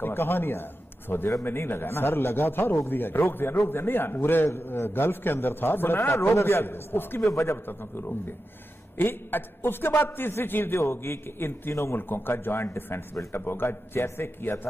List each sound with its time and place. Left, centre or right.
0.0 s a man's voice: left
2.9 s a man's voice: left
7.2 s a man's voice: left
7.6 s a man's voice: left
12.0 s a man's voice: left